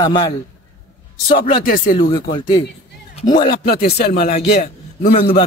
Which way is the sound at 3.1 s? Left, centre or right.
Left.